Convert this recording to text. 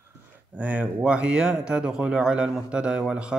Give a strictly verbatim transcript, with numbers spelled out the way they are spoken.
وهي تدخل على المبتدأ والخبر.